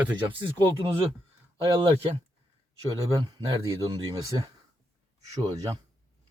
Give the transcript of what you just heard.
Evet hocam, siz koltuğunuzu ayarlarken şöyle ben neredeydi onun düğmesi? Şu hocam.